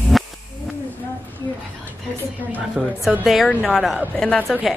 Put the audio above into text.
So they're not up, and that's okay.